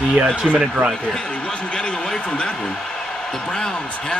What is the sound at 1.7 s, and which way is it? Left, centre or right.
A man's voice, left.